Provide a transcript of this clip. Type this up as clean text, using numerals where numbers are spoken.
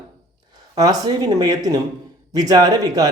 ആശയവിനിമയത്തിനും വിചാരവികാര.